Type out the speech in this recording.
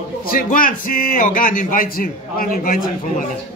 See, go and see Oga and invite him. Go and invite him formally.